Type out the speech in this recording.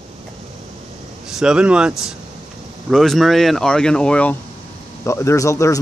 7 months, rosemary and argan oil. There's